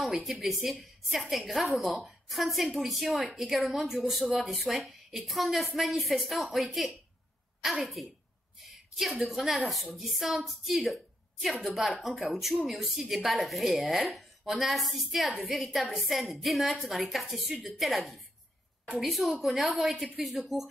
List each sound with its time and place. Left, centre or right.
0.0 s a woman's voice: centre
8.6 s a sound: centre
9.3 s a woman's voice: centre